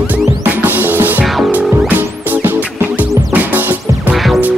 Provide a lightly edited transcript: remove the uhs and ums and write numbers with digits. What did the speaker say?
(no speech)